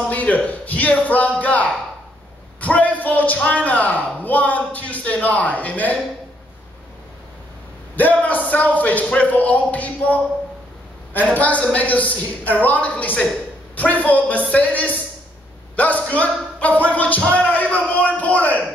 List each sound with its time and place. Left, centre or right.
0.1 s speech: centre
7.9 s speech: centre
11.1 s speech: centre